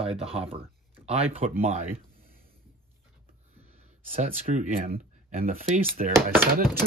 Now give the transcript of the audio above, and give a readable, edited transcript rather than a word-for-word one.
The hopper. I put my set screw in, and the face there, I set it to